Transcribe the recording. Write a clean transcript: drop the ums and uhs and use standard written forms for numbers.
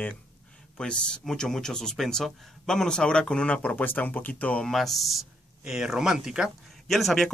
Pues mucho, mucho suspenso. Vámonos ahora con una propuesta un poquito más romántica. Ya les había